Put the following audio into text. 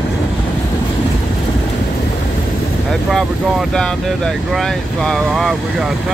They probably going down near that grain silo. All right, we got to